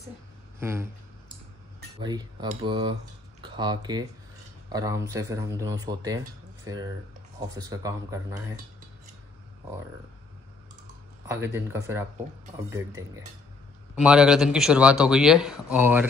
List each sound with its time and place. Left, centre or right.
0.6 s speech: centre
2.0 s speech: centre
11.2 s speech: centre